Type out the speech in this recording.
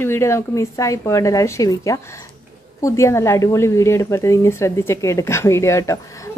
Video നമുക്ക് മിസ്സായി പോകേണ്ട, എല്ലാവരും ക്ഷമിക്കുക. പുതിയ നല്ല അടിപൊളി വീഡിയോ എടുക്കുമ്പോഴത്തേക്ക് ഇനി ശ്രദ്ധിച്ചൊക്കെ എടുക്കാം വീഡിയോ കേട്ടോ.